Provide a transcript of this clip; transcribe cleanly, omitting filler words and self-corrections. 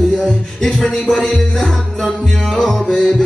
Yeah. If anybody lays a hand on you, baby.